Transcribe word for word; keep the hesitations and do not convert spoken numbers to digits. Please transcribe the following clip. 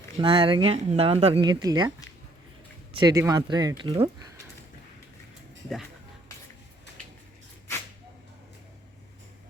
നാരങ്ങ ഉണ്ടാവാൻ തുടങ്ങിയിട്ടില്ല, ചെടി മാത്രമേ ആയിട്ടുള്ളൂ. ഇതാ.